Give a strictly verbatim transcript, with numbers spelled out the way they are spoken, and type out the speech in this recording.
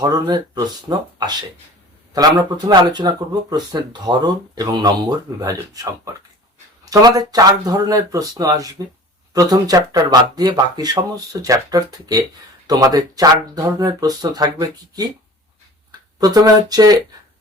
ধরনের প্রশ্ন আসে। তাহলে আমরা প্রথমে আলোচনা করব প্রশ্নের ধরন এবং নম্বর বিভাজন সম্পর্কে। তোমাদের চার ধরনের প্রশ্ন আসবে। প্রথম চ্যাপ্টার বাদ দিয়ে বাকি সমস্ত চ্যাপ্টার থেকে তোমাদের চার ধরনের প্রশ্ন থাকবে। কি কি? প্রথমে হচ্ছে